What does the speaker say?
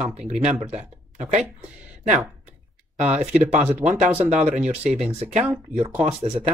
Something. Remember that. Okay? Now, if you deposit $1,000 in your savings account, your cost is